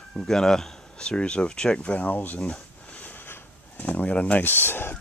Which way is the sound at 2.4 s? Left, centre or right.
Left.